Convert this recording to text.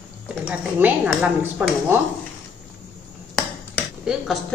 எல்லாத்தையுமே நல்லா மிக்ஸ் பண்ணுவோம். இது கஸ்தூரி.